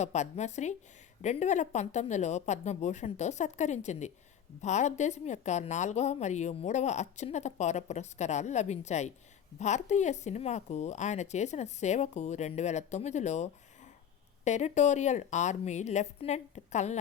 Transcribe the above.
పద్మశ్రీ, 2019లో పద్మభూషణ్తో సత్కరించింది. భారతదేశం యొక్క నాలుగవ మరియు మూడవ అత్యున్నత పౌర పురస్కారాలు లభించాయి. భారతీయ సినిమాకు ఆయన చేసిన సేవకు 2009లో territorial army lieutenant colonel.